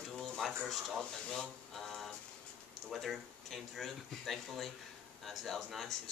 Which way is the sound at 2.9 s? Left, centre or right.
Centre.